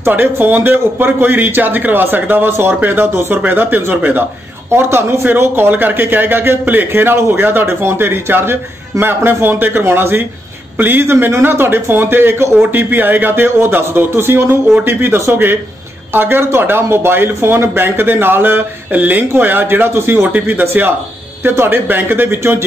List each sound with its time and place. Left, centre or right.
0.1 s a man's voice: right
4.6 s a man's voice: right
5.2 s a man's voice: right
20.3 s a man's voice: right